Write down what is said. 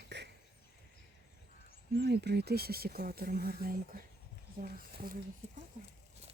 Ну і пройтися сікатором гарненько. Зараз схожу за сікатором.